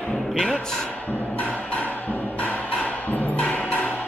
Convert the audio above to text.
Peanuts.